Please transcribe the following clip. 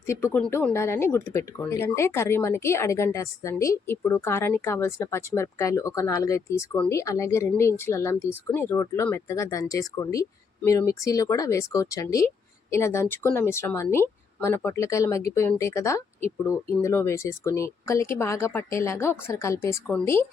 తిప్పుకుంటూ ఉండాలని గుర్తుపెట్టుకోండి, లేదంటే కర్రీ మనకి అడిగంటేస్తుందండి. ఇప్పుడు కారానికి కావాల్సిన పచ్చిమిరపకాయలు ఒక 4-5 తీసుకోండి. అలాగే 2 ఇంచుల అల్లం తీసుకుని రోట్లో మెత్తగా దంచేసుకోండి. మీరు మిక్సీలో కూడా వేసుకోవచ్చండి. ఇలా దంచుకున్న మిశ్రమాన్ని మన పొట్లకాయలు మగ్గిపోయి ఉంటాయి కదా, ఇప్పుడు ఇందులో వేసేసుకుని ముక్కలకి బాగా పట్టేలాగా ఒకసారి కలిపేసుకోండి.